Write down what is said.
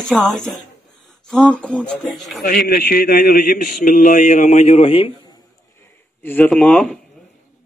چھِ حاضر۔ سون خوٗن چھُ پیش کران۔ باللہ من الشیطان الرجیم، بسم اللہ الرحمن الرحیم۔ عزت مآب۔